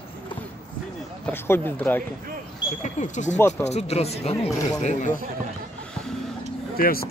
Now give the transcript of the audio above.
Хорошо, хоть без драки. Да какой? Кто, Губа-то. Кто драться? Да ну, брось, да, Да. Ты я.